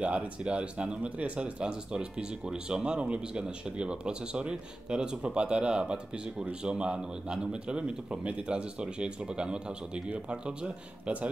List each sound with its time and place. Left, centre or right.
0.0 s a man's voice: right